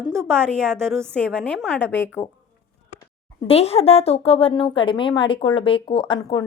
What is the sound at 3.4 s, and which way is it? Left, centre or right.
A woman's voice, left.